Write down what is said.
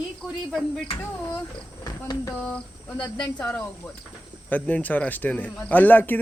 ಈ ಕುರಿ ಬಂದ್ಬಿಟ್ಟು ಒಂದು 18,000 ಹೋಗ್ಬೋದು. 18,000 ಅಷ್ಟೇನೆ. ಅಲ್ಲಿ ಹಾಕಿದ್ರೆ.